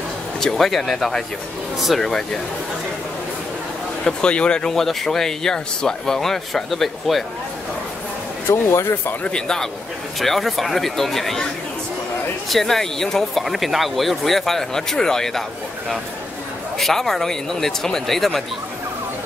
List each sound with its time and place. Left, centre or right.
0.4 s speech: centre
4.0 s speech: centre
8.5 s speech: left
9.2 s speech: centre
12.4 s speech: centre
16.7 s speech: centre